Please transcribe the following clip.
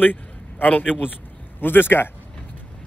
It was this guy.